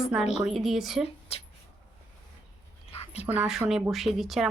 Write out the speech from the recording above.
স্নান করিয়ে দিয়েছে, এখন আসনে বসিয়ে দিচ্ছে। আর।